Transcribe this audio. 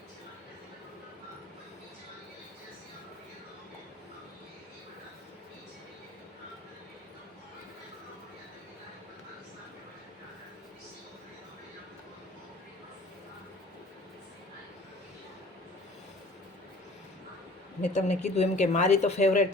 મેં તમને કીધું એમ કે મારી તો ફેવરેટ.